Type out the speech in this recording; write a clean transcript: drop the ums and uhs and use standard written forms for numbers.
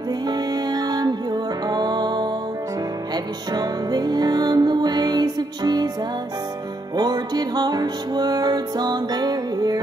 Them your all? Have you shown them the ways of Jesus, or did harsh words on their ear?